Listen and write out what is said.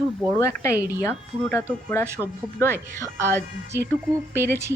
বড় একটা এরিয়া, পুরোটা তো ঘোরা সম্ভব নয়। আর যেটুকু পেরেছি।